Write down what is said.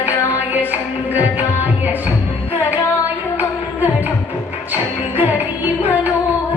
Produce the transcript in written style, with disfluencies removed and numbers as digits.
ശങ്കരായ ശങ്കരായ മംഗളം. ശങ്കരി മനോഹര.